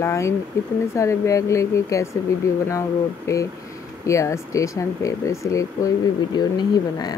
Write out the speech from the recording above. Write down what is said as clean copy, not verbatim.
Line, इतने सारे bag लेके कैसे वीडियो बनाऊँ रोड पे या स्टेशन पे, तो इसलिए कोई भी वीडियो नहीं बनाया।